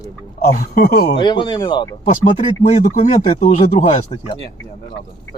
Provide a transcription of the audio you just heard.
А я вони не треба. Посмотреть мои документы — это уже другая статья. Ні, не треба.